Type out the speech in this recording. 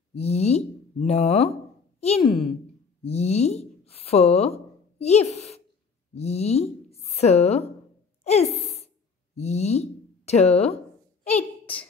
E N in, E F if, E S is, E T it.